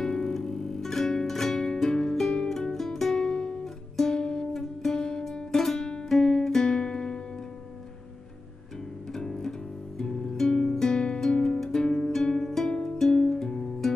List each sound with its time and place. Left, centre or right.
0.0 s music: centre
6.0 s guitar: centre
9.1 s music: centre